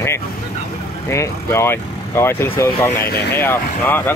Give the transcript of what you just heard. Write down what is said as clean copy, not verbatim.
Ha. Ừ, rồi coi xương xương con này nè, thấy không? Nó rất.